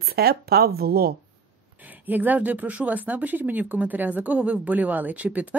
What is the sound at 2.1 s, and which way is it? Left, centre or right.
Speech, right.